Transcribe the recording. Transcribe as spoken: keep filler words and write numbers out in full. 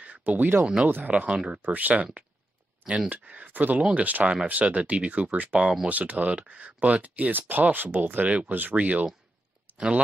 But we don't know that a hundred percent. And for the longest time, I've said that D B. Cooper's bomb was a dud, but it's possible that it was real. And a lot